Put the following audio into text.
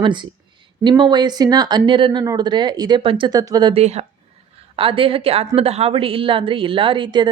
ಗಮನಿಸಿ, ನಿಮ್ಮ ವಯಸ್ಸಿನ ಅನ್ಯರನ್ನು ನೋಡಿದ್ರೆ ಇದೇ ಪಂಚತತ್ವದ ದೇಹ. ಆ ದೇಹಕ್ಕೆ ಆತ್ಮದ ಹಾವಳಿ ಇಲ್ಲ ಅಂದರೆ ಎಲ್ಲ ರೀತಿಯಾದ.